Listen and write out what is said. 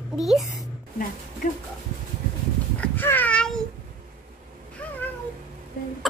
This. Na, go. Hi. Hi.